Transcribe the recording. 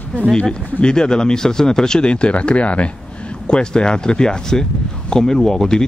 Quindi l'idea dell'amministrazione precedente era creare queste e altre piazze come luogo di